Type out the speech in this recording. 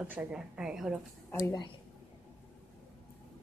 Upside down. Alright, hold up. I'll be back.